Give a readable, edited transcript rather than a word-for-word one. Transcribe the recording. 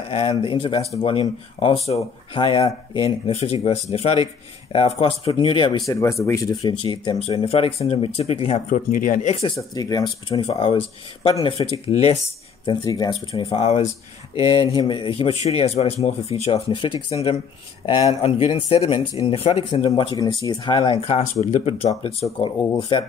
And the intravascular volume also higher in nephritic versus nephrotic. Of course, proteinuria, we said, was the way to differentiate them. So in nephrotic syndrome, we typically have proteinuria in excess of 3 grams per 24 hours, but in nephritic, less than 3 grams per 24 hours. In hematuria, as well as more of a feature of nephritic syndrome. And on urine sediment, in nephrotic syndrome, what you're going to see is hyaline cast with lipid droplets, so-called oval fat